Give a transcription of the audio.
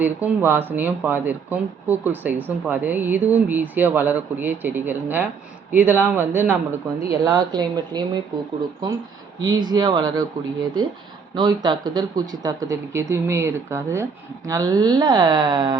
இருக்கும், வாசனையும் பாதி இருக்கும், பூக்கள் சைஸும் பாதி. இதுவும் ஈஸியாக வளரக்கூடிய செடிகள்ங்க. இதெல்லாம் வந்து நம்மளுக்கு வந்து எல்லா கிளைமேட்லேயுமே பூ கொடுக்கும், ஈஸியாக வளரக்கூடியது. நோய் தாக்குதல், பூச்சி தாக்குதல் எதுவுமே இருக்காது. நல்ல.